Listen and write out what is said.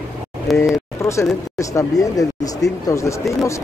procedentes también de distintos destinos.